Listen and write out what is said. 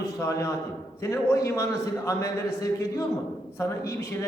Salihati. Senin o imanın seni amellere sevk ediyor mu? Sana iyi bir şeyler.